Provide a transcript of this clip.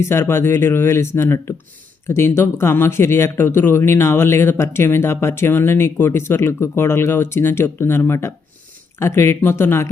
ఈసారి 10,000 20,000 ఇస్తుంది అన్నట్టు. దీంతో కామాక్షి రియాక్ట్ అవుతూ రోహిణి నా వల్లే కదా పరిచయం అయింది, ఆ పరిచయం వల్ల నీకు కోటీశ్వర్లకు కోడలుగా వచ్చిందని చెప్తుంది అనమాట. ఆ క్రెడిట్ మొత్తం నాకే.